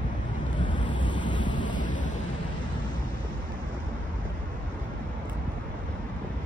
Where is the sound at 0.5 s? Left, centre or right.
Centre.